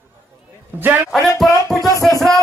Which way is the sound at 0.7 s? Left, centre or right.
Right.